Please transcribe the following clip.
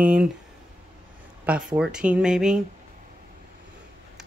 By 14 maybe.